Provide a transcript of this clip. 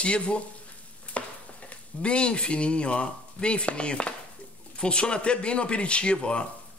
Sirvo bem fininho, ó, bem fininho. Funciona até bem no aperitivo, ó.